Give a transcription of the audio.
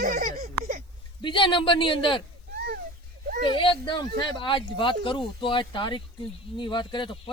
બીજા નંબરની અંદર કે એકદમ સાહેબ, આજ વાત કરું તો આજ તારીખની વાત કરીએ તો.